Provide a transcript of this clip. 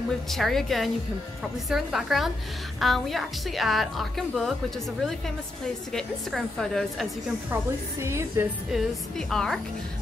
With Cherry again, you can probably see her in the background. We are actually at Arkenburg, which is a really famous place to get Instagram photos. As you can probably see, this is the Ark.